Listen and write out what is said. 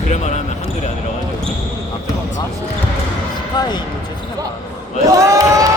그래 말하면 한둘이 아니라 가지고. 아, 그런가? 스카에 있는 제 생각. 맞아.